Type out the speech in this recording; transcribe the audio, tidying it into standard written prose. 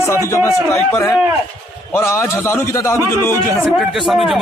साथी जो है स्ट्राइक पर है और आज हजारों की तादाद में जो लोग जो है सेक्रेटरीट के सामने जमा।